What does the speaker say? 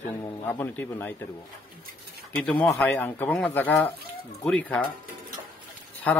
Chumung aboni twibo nai tongo. Kintu mo hai ang kwbangma jaga gurikha, sara.